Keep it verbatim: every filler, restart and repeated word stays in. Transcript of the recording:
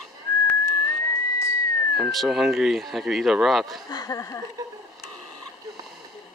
I'm so hungry I could eat a rock.